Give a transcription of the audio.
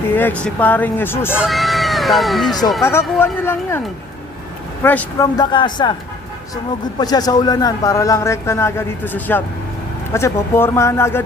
TX, si paring Jesus Tagliso. Kakakuha niyo lang yan. Fresh from the casa. Sumugod pa siya sa ulanan para lang rekta na agad dito sa shop. Kasi popormahan na agad.